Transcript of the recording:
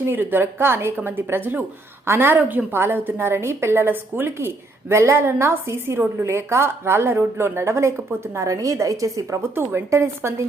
నీరు దొరక్క అనేక మంది ప్రజలు అనారోగ్యం పాలవుతున్నారని, పిల్లల స్కూల్కి వెళ్లాలన్నా సీసీ రోడ్లు లేక రాళ్ల రోడ్లో నడవలేకపోతున్నారని దయచేసి ప్రభుత్వం వెంటనే స్పందించి.